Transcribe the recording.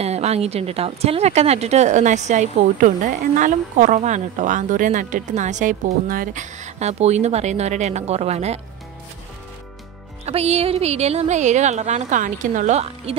വാങ്ങിയിട്ടുണ്ട് കേട്ടോ. ചിലരൊക്കെ നട്ടിട്ട് നാശമായി പോയിട്ടുണ്ട്, എന്നാലും കുറവാണ് കേട്ടോ. ആന്തൂറിയം നട്ടിട്ട് നാശമായി പോകുന്നവർ പോയി എന്ന് പറയുന്നവരുടെ എണ്ണം കുറവാണ്. അപ്പോൾ ഈ ഒരു വീഡിയോയിൽ നമ്മൾ 7 കളറാണ് കാണിക്കുന്നുള്ളൂ. ഇത്.